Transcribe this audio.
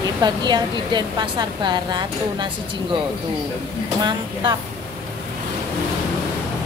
Bagi yang di Denpasar Barat tuh nasi jinggo tuh mantap.